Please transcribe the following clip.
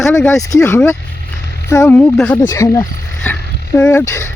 তাহলে গাইস কি হবে, মুখ দেখাতে চায় না।